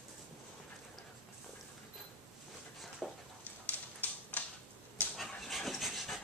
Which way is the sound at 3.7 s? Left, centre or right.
Left.